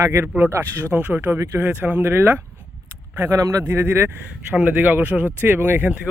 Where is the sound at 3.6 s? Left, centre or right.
Right.